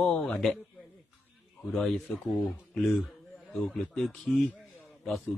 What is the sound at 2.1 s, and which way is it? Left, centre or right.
Speech, centre.